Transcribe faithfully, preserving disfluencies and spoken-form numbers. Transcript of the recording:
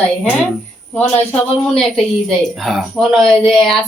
হ্যাঁ, মনে হয় সবার মনে একটা ই দেয়। হ্যাঁ। মনে হয় যে।